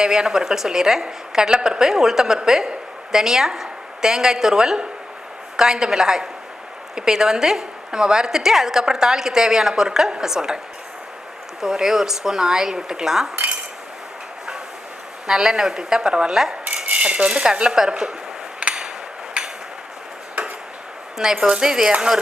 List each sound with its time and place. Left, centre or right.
0.0 s a woman's voice: centre
11.6 s a woman's voice: centre
15.3 s a woman's voice: centre
16.6 s cutlery: right
18.6 s hammer: centre
19.4 s a sound: centre
21.3 s cutlery: right
21.6 s a woman's voice: centre